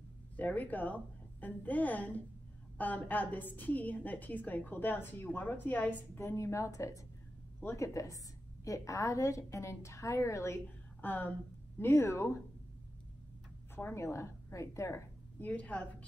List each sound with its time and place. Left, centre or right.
0.4 s a woman's voice: left
11.0 s speech: left
13.7 s a woman's voice: left
15.3 s a woman's voice: left